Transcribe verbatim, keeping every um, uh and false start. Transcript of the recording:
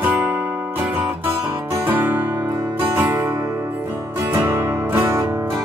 (no speech)